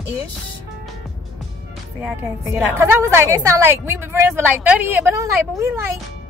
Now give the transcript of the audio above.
Ish. See, I can't figure it out. Because I was like, it sounds like we've been friends for like 30 years, but I'm like, but we like.